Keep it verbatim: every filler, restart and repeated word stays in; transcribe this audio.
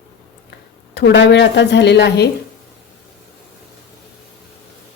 थोडा वेळ आता झालेला आहे.